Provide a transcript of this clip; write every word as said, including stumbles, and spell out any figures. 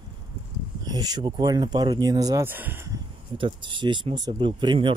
Еще буквально пару дней назад этот весь мусор был пример.